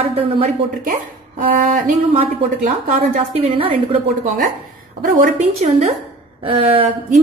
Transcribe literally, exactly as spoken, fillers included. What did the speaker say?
தகுந்த மாதிரி போட்டிருக்கேன். நீங்களும் மாற்றி போட்டுக்கலாம். காரம் ஜாஸ்தி வேணும்னா ரெண்டு கூட போட்டுக்கோங்க. அப்புறம் ஒரு பிஞ்ச் வந்து.